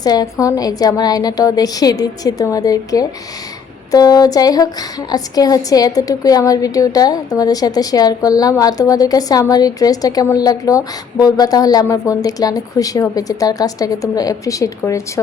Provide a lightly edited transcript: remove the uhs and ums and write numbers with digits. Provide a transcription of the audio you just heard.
এখন এই যে আমার আয়নাটাও দেখিয়ে দিচ্ছি তোমাদেরকে। তো যাই হোক, আজকে হচ্ছে এতটুকুই আমার ভিডিওটা তোমাদের সাথে শেয়ার করলাম। আর তোমাদের কাছে আমার এই ড্রেসটা কেমন লাগলো বলবা, তাহলে আমার বোন দেখলে অনেক খুশি হবে যে তার কাজটাকে তোমরা অ্যাপ্রিসিয়েট করেছো।